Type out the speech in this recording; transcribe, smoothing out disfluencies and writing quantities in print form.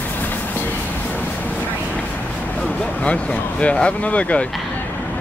Nice one. Yeah, have another go.